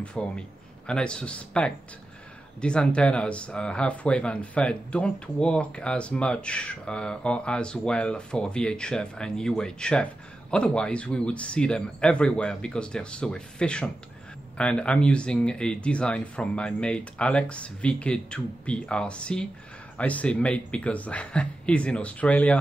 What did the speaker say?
For me. And I suspect these antennas, half-wave and FET, don't work as much or as well for VHF and UHF. Otherwise, we would see them everywhere because they're so efficient. And I'm using a design from my mate Alex, VK2PRC. I say mate because he's in Australia.